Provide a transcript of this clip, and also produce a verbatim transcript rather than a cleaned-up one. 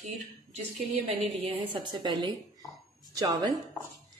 खीर, जिसके लिए मैंने लिए हैं सबसे पहले चावल।